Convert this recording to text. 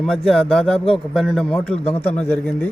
ఈ మధ్య దాదాపుగా ఒక 12 మోటార్లు దొంగతనం జరిగింది.